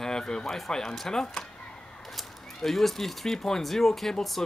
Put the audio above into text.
Have a Wi-Fi antenna, a USB 3.0 cable, so